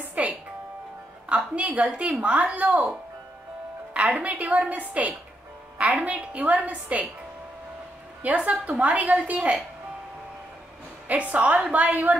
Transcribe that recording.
Mistake. अपनी गलती मान लो। Admit your mistake. Admit your mistake. यह सब तुम्हारी गलती है। It's all by your